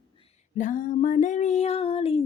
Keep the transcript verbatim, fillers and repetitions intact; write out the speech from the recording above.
నా మనవి ఆలి.